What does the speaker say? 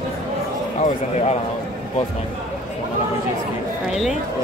I was under, I don't know, in Poznań, from Adamodziński. Really?